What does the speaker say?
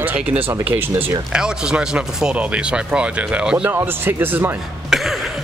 I'm taking this on vacation this year. Alex was nice enough to fold all these, so I apologize, Alex. Well, no, I'll just take this as mine.